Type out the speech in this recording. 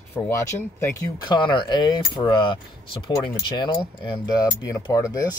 For watching. Thank you, Connor A, for supporting the channel and being a part of this.